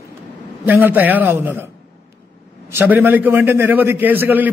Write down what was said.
ഞങ്ങൾ തയ്യാറാവുന്നത്. ശബരിമലയ്ക്ക് വേണ്ടി നിരവധി കേസുകളിൽ.